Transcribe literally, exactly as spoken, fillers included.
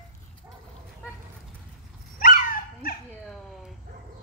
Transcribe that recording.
Thank you.